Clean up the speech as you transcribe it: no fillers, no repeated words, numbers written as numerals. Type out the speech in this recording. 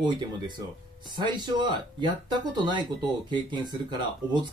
おいてもですよ、最初はやったことないことを経験するからおぼつ